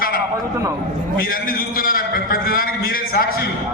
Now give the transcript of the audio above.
మీరన్ని చూస్తున్నారు, ప్రతిదానికి మీరే సాక్షులు.